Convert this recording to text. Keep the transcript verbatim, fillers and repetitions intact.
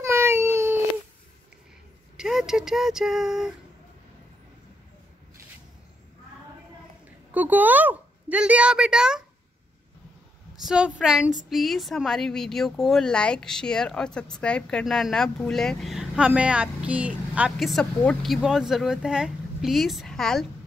माई चा चा चा चा कुको जल्दी आओ बेटा। So friends please हमारी वीडियो को लाइक, शेयर और सब्सक्राइब करना ना भूलें। हमें आपकी आपके सपोर्ट की बहुत ज़रूरत है। Please help.